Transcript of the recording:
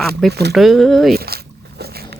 ามไปปู้นเลย